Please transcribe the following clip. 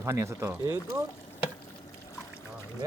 পানি আছে তো। এই দূর।